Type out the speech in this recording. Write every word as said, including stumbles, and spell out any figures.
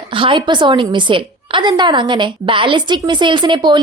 Hypersonic missile. അതെന്താണ് അങ്ങനെ? Ballistic മിസൈൽസിനെ പോലും.